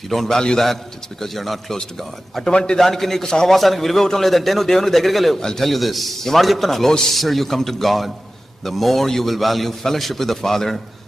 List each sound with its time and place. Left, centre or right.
0.1 s a man's voice: centre
1.2 s a man's voice: centre
2.5 s a man's voice: left
2.7 s a man's voice: centre
5.4 s a man's voice: centre
5.6 s a man's voice: centre